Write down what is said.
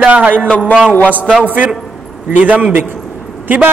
إله إلا الله واستغفر لذنبك. ތިބާ.